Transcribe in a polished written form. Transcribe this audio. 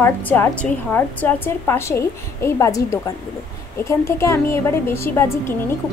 Heart church, ওই heart চার্চের পাশেই এই বাজির দোকানগুলো। এখান থেকে আমি এবারে বেশি বাজি কিনিনি, খুব।